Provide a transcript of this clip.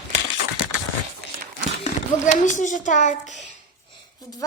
W ogóle myślę, że tak w dwa.